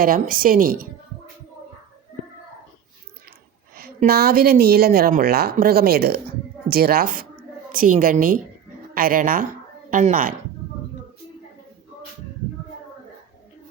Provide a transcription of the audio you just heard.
ഉത്തരം ശനി. നാവിന് നീല നിറമുള്ള മൃഗമേത്? ജിറാഫ്, ചീങ്കണ്ണി, അരണ, അണ്ണാൻ.